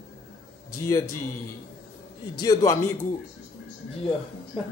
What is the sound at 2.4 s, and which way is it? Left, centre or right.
Speech, centre.